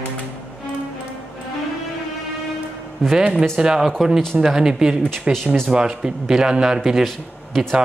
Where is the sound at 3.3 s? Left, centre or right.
Centre.